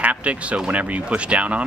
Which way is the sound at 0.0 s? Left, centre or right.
Right.